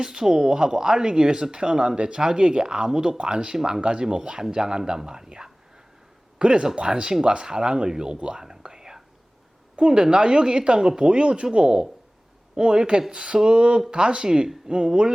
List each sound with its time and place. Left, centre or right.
0.0 s speech: right
0.3 s speech: centre; by 2.2 s right
2.2 s speech: right
6.4 s speech: right
8.4 s whispering: centre
9.7 s speech: right
12.5 s speech: right
13.1 s speech: right
14.3 s speech: right
14.7 s speech: right